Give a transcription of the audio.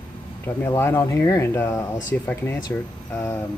Drop me a line on here and I'll see if I can answer it.